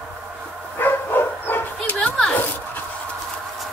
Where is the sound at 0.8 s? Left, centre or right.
Left.